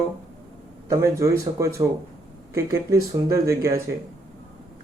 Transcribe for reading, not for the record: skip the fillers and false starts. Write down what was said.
તમે જોઈ શકો છો કે કેટલી સુંદર જગ્યા છે.